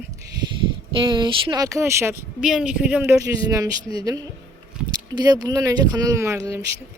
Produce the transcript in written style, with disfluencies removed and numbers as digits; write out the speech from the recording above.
Şimdi arkadaşlar, bir önceki videom 400 izlenmişti dedim. Bir de bundan önce kanalım vardı demiştim.